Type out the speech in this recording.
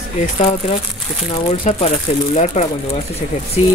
Esta otra es una bolsa para celular para cuando haces ejercicio.